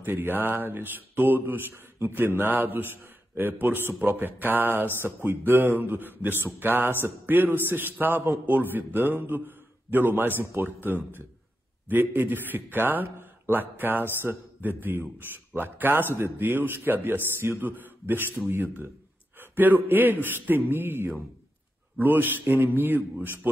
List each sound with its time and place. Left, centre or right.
0.0 s a man's voice: right